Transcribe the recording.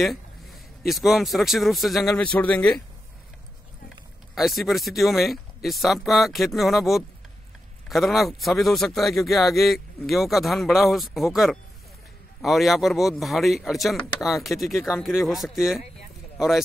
इसको हम सुरक्षित रूप से जंगल में छोड़ देंगे। ऐसी परिस्थितियों में इस सांप का खेत में होना बहुत खतरनाक साबित हो सकता है, क्योंकि आगे गेहूं का धान बड़ा होकर और यहाँ पर बहुत भारी अड़चन का खेती के काम के लिए हो सकती है। और।